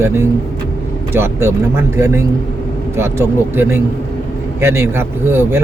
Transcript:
อหนึ่ง จอดเติมน้ำมันเทื่อหนึ่งจอดส่งลูกเทื่อหนึ่ง แค่นี้ครับคือเวลา